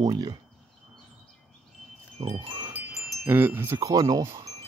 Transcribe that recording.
California. So, and it's a cardinal.